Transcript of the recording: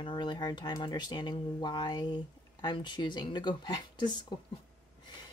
A really hard time understanding why I'm choosing to go back to school.